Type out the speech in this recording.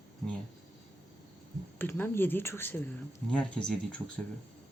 Niye? Bilmem, 7'yi çok seviyorum. Niye herkes 7'yi çok seviyor?